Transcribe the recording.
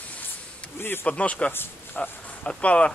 И подножка отпала.